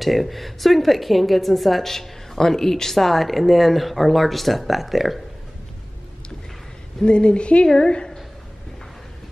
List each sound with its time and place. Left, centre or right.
0.0 s a woman's voice: centre
7.1 s speech: left
7.6 s a woman's voice: centre